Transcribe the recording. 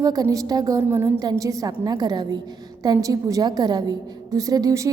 व कनिष्ठा गौर म्हणून त्यांची स्थापना करावी, त्यांची पूजा करावी. दुसऱ्या दिवशी.